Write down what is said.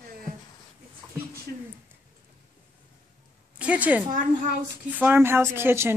It's kitchen. Kitchen. Farmhouse kitchen. Farmhouse kitchen.